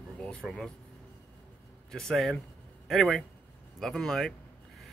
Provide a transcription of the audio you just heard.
Bowls from us. Just saying. Anyway, love and light.